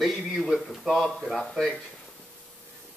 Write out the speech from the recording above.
Leave you with the thought that I think.